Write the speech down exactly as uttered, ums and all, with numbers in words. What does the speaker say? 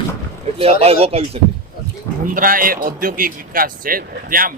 એટલે આ by walk આવી શકે. મુન્દ્રા એ ઔદ્યોગિક વિકાસ છે, ત્યાં.